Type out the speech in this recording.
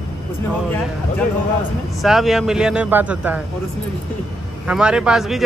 उसमें हो गया है, जल्द होगा उसमें। सब यहाँ मिलियन में बात होता है। और उसमें भी हमारे पास भी।